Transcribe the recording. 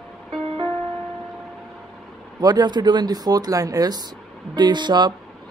What you have to do in the fourth line is D sharp,